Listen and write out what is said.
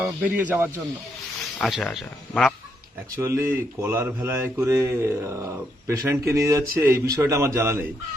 বেরিয়ে যাওয়ার জন্য। আচ্ছা আচ্ছা, মানে অ্যাকচুয়ালি কলার ভেলায় করে পেশেন্টকে নিয়ে যাচ্ছে এই বিষয়টা আমার জানা নেই।